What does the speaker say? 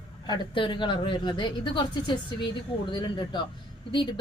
അടുത്തൊരു കളർ വരുന്നത്. ഇത് കുറച്ച് ചെസ്റ്റ് വീതി കൂടുതലുണ്ട് കേട്ടോ. ഇത്.